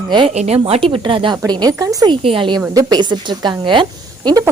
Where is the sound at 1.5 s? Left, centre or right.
Right.